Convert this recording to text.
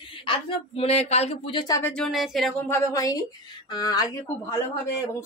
আজকে মানে কালকে পুজোর চাপের জন্য সেরকম ভাবে হয়নি, আজকে খুব ভালোভাবে এবং।